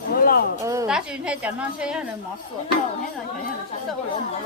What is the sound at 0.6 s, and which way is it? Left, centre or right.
A woman's voice, centre.